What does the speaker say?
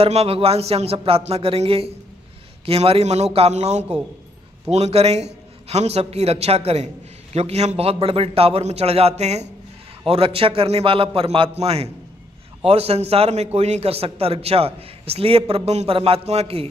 विश्वकर्मा भगवान से हम सब प्रार्थना करेंगे कि हमारी मनोकामनाओं को पूर्ण करें, हम सबकी रक्षा करें, क्योंकि हम बहुत बड़े बड़े टावर में चढ़ जाते हैं और रक्षा करने वाला परमात्मा है और संसार में कोई नहीं कर सकता रक्षा। इसलिए परब्रह्म परमात्मा की।